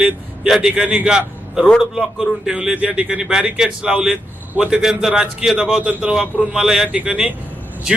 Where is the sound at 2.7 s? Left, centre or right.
Right.